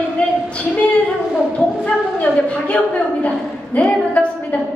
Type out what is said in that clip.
있는 지밀상궁 동상궁 역의 박예영 배우입니다. 네, 반갑습니다.